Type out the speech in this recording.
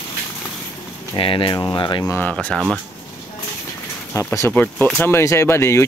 Ayan na yung aking mga kasama. Pasupport po. Saan ba yung sa iba din?